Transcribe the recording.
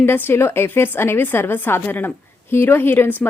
ఇండస్ట్రీలో ఎఫైర్స్ అనేవి సర్వసాధారణం. Hero heroines.